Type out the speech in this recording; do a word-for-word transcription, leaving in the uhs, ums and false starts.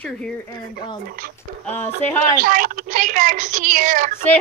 Here and um, uh, say hi. Shiny pickaxe here. Say